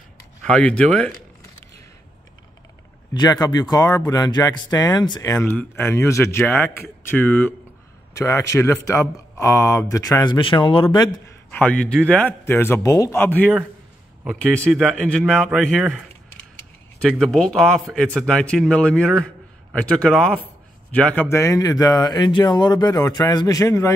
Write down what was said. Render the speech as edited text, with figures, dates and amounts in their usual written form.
How you do it? Jack up your car, put on jack stands, and use a jack to actually lift up the transmission a little bit. How you do that? There's a bolt up here. Okay, see that engine mount right here? Take the bolt off. It's a 19 millimeter. I took it off. Jack up the engine a little bit, or transmission right.